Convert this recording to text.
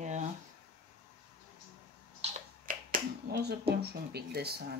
O să pun și un pic de sare.